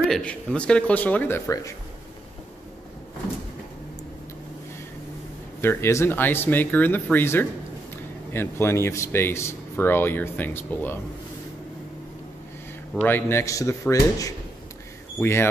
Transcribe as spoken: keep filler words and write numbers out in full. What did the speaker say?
Fridge. And let's get a closer look at that fridge. There is an ice maker in the freezer and plenty of space for all your things below. Right next to the fridge, we have